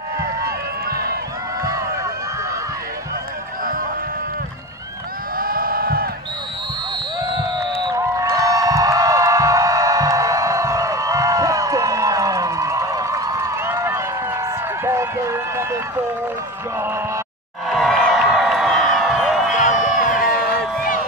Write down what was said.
Touchdown. Ball carrier number 4, John.